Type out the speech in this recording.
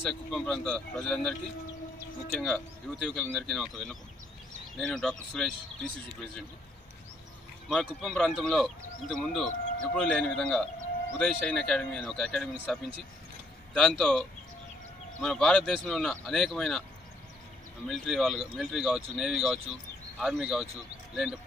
కుప్పం ప్రాంత ప్రజలందరికీ, ముఖ్యంగా యువత యువకులందరికీ నా ఒక విన్నపం. నేను doctor Suresh, PCC president. మన కుప్పం ప్రాంతంలో ఇంతకుముందు ఎప్పుడూ లేని విధంగా ఉదయ్ షైన్ అకాడమీ అనే ఒక అకాడమీని స్థాపించి దాంతో మన భారతదేశంలో ఉన్న అనేకమైన మిలిటరీ కావచ్చు, నేవీ కావచ్చు, ఆర్మీ కావచ్చు, లేదంటే.